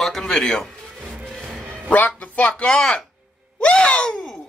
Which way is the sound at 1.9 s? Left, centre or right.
Left.